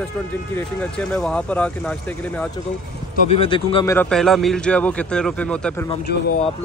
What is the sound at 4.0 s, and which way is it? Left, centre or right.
A man's voice, centre.